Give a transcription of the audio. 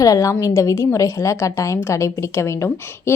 எல்லாம் இந்த விதிமுறைகளை கட்டாயம் கடைபிடிக்க வேண்டும்.